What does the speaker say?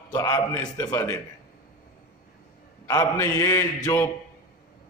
तो आपने इस्तीफा देना है। आपने ये जो।